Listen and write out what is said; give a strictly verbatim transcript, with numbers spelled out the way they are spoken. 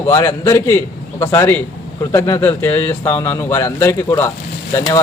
వారి అందరికీ ఒకసారి కృతజ్ఞతలు తెలియజేస్తా ఉన్నాను. వారి అందరికీ కూడా ధన్యవాదాలు.